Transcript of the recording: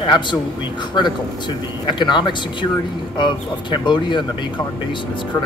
Absolutely critical to the economic security of Cambodia and the Mekong Basin. It's critical.